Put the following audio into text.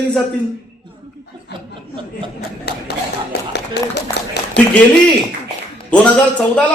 जातील. ती गेली 2014ला.